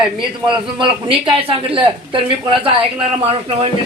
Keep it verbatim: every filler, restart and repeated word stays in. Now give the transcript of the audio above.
मी तुम्हाला तुम्हाला कुणी काय सांगितलं तर मी कोणाचा ऐकणारा माणूस नव्हे. मी.